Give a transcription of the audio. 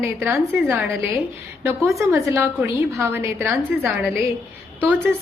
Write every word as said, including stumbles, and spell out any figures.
नेत्रांचे जाणले, नकोच मजला कुणी भावनेत्रांचे जाणले, तोच.